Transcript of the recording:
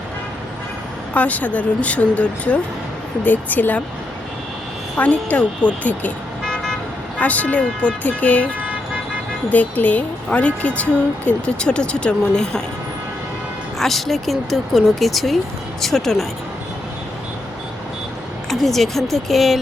অসাধারণ সৌন্দর্য দেখছিলাম অনেকটা উপর থেকে। আসলে উপর থেকে দেখলে অনেক কিছু কিন্তু ছোট ছোট মনে হয়, আসলে কিন্তু কোনো কিছুই ছোট নয়। আমি যেখান থেকে।